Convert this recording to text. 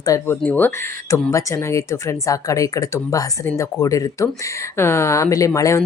ಇರ್ಬೋದು ನೀವು. ತುಂಬ ಚೆನ್ನಾಗಿತ್ತು ಫ್ರೆಂಡ್ಸ್. ಆ ಕಡೆ ಈ ಕಡೆ ತುಂಬ ಹಸಿರಿಂದ ಕೂಡಿರುತ್ತು. ಆಮೇಲೆ ಮಳೆ.